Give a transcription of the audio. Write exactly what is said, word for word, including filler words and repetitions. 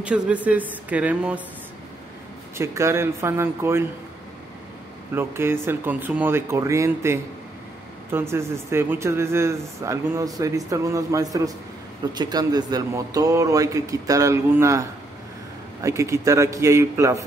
Muchas veces queremos checar el fan and coil, lo que es el consumo de corriente. Entonces, este, muchas veces algunos, he visto algunos maestros lo checan desde el motor, o hay que quitar alguna, hay que quitar aquí, hay plafón.